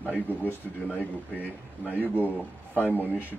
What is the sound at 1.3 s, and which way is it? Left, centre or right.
Speech, right.